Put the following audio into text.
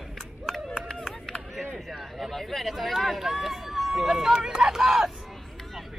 Let's go, relentless!